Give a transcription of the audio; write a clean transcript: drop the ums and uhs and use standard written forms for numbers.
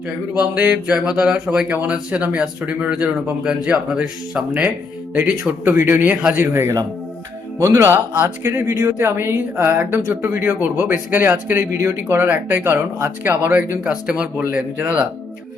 জয় গুরু বামদেব, জয় মাতারা। সবাই কেমন আছেন? আমি অ্যাস্ট্রোনিউমেরোলজার অনুপম কাঞ্জি আপনাদের সামনে একটি ছোট্ট ভিডিও নিয়ে হাজির হয়ে গেলাম। বন্ধুরা, আজকের এই ভিডিওতে আমি একদম ছোট্ট ভিডিও করব। বেসিক্যালি আজকের এই ভিডিওটি করার একটাই কারণ, আজকে আবারও একজন কাস্টমার বললেন যে দাদা,